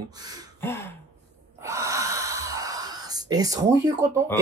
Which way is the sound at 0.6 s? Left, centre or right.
Centre.